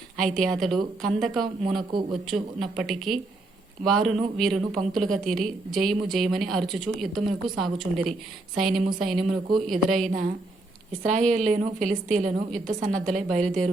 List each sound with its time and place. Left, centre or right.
0.2 s a woman's voice: centre
11.1 s a woman's voice: right